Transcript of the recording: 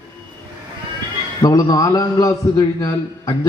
നമ്മൾ നാലാം ക്ലാസ് കഴിഞ്ഞാൽ അഞ്ചാം